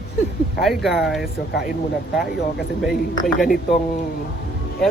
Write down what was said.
Hi guys! So kain muna tayo kasi may ganitong.